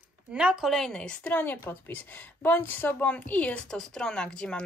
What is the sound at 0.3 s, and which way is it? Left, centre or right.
Speech, centre.